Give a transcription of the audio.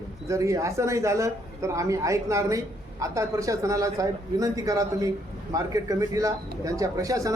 जर हे असं नाही झालं तर आम्ही ऐकणार नाही. आता प्रशासनाला साहेब विनंती करा तुम्ही, मार्केट कमिटीला, त्यांच्या प्रशासनाला.